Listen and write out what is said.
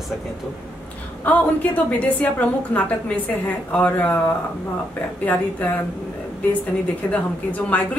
सकें तो। उनके तो विदेशिया प्रमुख नाटक में से है और प्यारी देश तनी देखे द हमके जो माइग्रेट।